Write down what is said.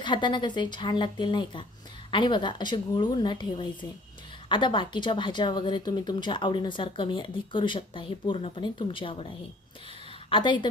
खाताना कसे छान लागतील नाही का? आणि बघा असे घोळून न ठेवायचे. आता बाकीच्या भाज्या वगैरे तुम्ही तुमच्या आवडीनुसार कमी अधिक करू शकता, हे पूर्णपणे तुमची आवड आहे. आता इथं.